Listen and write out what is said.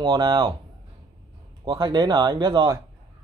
Ồn nào. Có khách đến ở anh biết rồi.